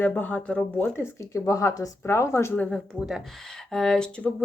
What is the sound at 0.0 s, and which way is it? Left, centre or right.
Speech, centre.